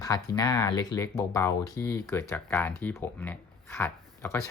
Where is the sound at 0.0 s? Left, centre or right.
Centre.